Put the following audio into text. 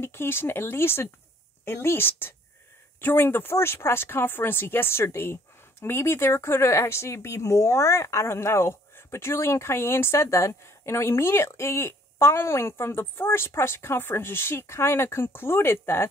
Indication, at least during the first press conference yesterday. Maybe there could actually be more, I don't know. But Julian Cayenne said that, immediately following from the first press conference, she kind of concluded that.